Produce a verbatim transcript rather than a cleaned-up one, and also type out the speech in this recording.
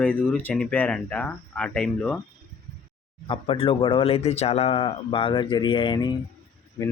ఐదుగురు చనిపోయారంట ఆ టైంలో. అప్పట్లో గొడవలు అయితే చాలా బాగా జరిగాయని.